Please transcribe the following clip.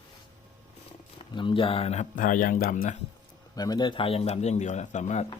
น้ำยานะครับ ทายางดำนะ มันไม่ได้ทายางดำได้อย่างเดียวนะ สามารถ